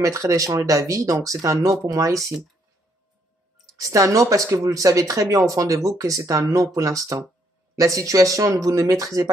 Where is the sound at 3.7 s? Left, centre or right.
Right.